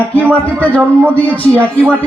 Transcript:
একই মাটিতে জন্ম দিয়েছি, একই মাটি।